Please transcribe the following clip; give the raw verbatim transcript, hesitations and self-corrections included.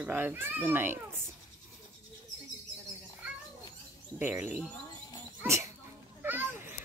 Survived the night. Barely.